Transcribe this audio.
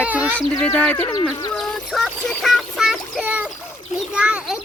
Ertuğrul, şimdi veda edelim mi? Bu çok sıkar sattım. Bir daha.